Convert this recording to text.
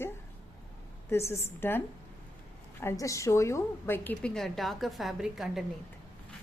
This is done. I'll just show you by keeping a darker fabric underneath.